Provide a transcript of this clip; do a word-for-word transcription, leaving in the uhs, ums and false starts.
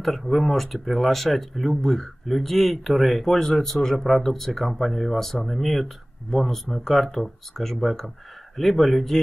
Вы можете приглашать любых людей, которые пользуются уже продукцией компании Vivasan, имеют бонусную карту с кэшбэком, либо людей,